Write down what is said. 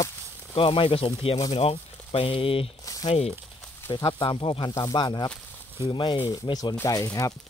ก็ไม่ผสมเทียมครับพี่น้องไป ให้ ไปทับตามพ่อพันธุ์ตามบ้านนะครับ คือไม่สนใจนะครับ